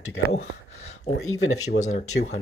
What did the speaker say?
To go, or even if she was in her 200.